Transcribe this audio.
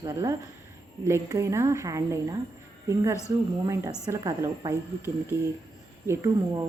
వల్ల లెగ్ అయినా హ్యాండ్ అయినా ఫింగర్స్ మూమెంట్ అస్సలు కదలవు, పైకి కిందకి ఎటు మూవ్.